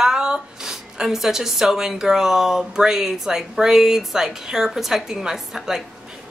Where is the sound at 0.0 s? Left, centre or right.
Centre.